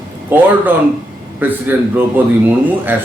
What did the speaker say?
Called on President Draupadi Murmu as